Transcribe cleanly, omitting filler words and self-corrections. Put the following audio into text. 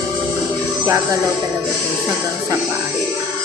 Gagalaw talaga guys hanggang sa paa.